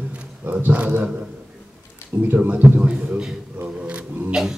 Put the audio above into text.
4000 metre माथि चाहिँ हामीहरू।